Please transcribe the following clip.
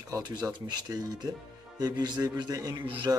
660 Ti'ydi. H1Z1'de en ücra.